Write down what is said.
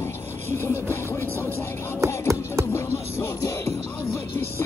She coming back with a toe tag, I pack, I'm finna roll my smoke that. I wreck this shit.